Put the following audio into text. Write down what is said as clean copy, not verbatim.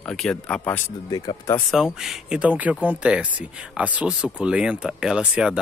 Aqui é a parte da decapitação. Então, o que acontece? A sua suculenta, ela se adapta.